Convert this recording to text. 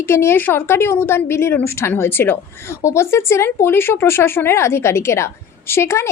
নিয়ে সরকারি অনুদান বিলির অনুষ্ঠান হয়েছিল। উপস্থিত ছিলেন পুলিশ ও প্রশাসনের আধিকারিকেরা। সেখানে।